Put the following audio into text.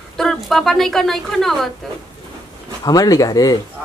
तोर पापा नहीं का नहीं खनावत। हमारे लिखा रे।